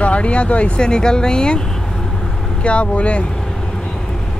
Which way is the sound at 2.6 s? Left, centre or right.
Left.